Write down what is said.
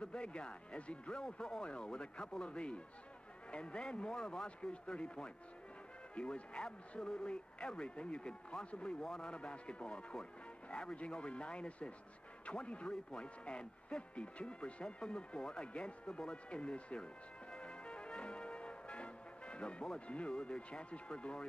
The big guy as he drilled for oil with a couple of these. And then more of Oscar's 30 points. He was absolutely everything you could possibly want on a basketball court, averaging over 9 assists, 23 points, and 52% from the floor against the Bullets in this series. The Bullets knew their chances for glory.